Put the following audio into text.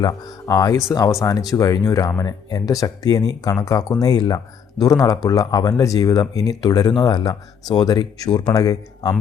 ആയുസ് അവസാനിച്ചു കഴിഞ്ഞു രാമന്. എന്റെ ശക്തിയെ നീ കണക്കാക്കുന്നേയില്ല. ദുർനടപ്പുള്ള അവന്റെ ജീവിതം ഇനി തുടരുന്നതല്ല. സോദരി ശൂർപ്പണഖെ,